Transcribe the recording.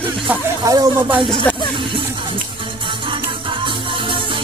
Ayaw mabante sila.